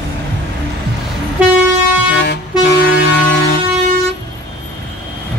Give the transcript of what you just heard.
(no speech)